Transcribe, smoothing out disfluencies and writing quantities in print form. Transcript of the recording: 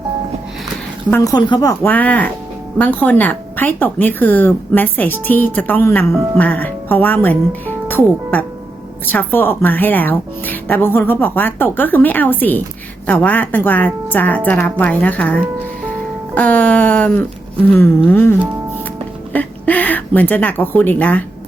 บางคนเขาบอกว่าบางคนน่ะไพ่ตกนี่คือ message ที่จะต้องนำมา เพราะว่าเหมือนถูกแบบ shuffle ออกมาให้แล้ว แต่บางคนเขาบอกว่าตกก็คือไม่เอาสิ แต่ว่าแตงกวาจะรับไว้นะคะ เหมือนจะหนักกว่าคุณอีกนะ